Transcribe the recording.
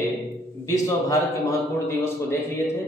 विश्व भारत के महत्वपूर्ण दिवस को देख लिए थे।